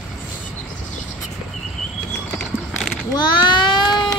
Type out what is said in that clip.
Wow.